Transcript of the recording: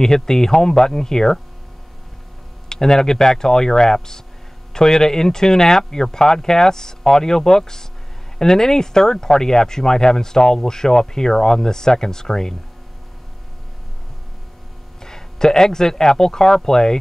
You hit the home button here, and that'll get back to all your apps. Toyota Entune app, your podcasts, audiobooks, and then any third-party apps you might have installed will show up here on this second screen. To exit Apple CarPlay,